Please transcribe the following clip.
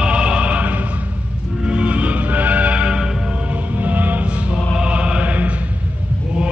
Through the perilous fight.